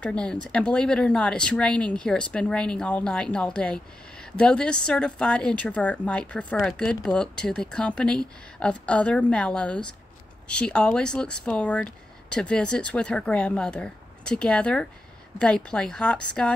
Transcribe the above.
Afternoons. And believe it or not, it's raining here. It's been raining all night and all day. Though this certified introvert might prefer a good book to the company of other mallows, she always looks forward to visits with her grandmother. Together, they play hopscotch.